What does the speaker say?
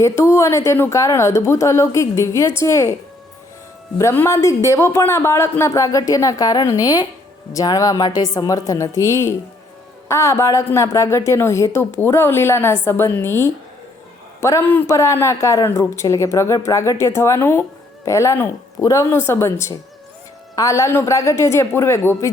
હેતુ અને તેનું કારણ અદ્ભુત, અલૌકિક, દિવ્ય છે. બ્રહ્માદિક દેવો પણ આ બાળકના પ્રાગટ્યના કારણને જાણવા માટે સમર્થ નથી. આ બાળકના પ્રાગટ્યનો હેતુ પૂર્વ લીલાના સંબંધની પરંપરાના કારણરૂપ છે. એટલે કે પ્રાગટ્ય થવાનું પહેલાંનું પૂર્વનું સંબંધ છે. આ લાલનું પ્રાગટ્ય જે પૂર્વે ગોપી.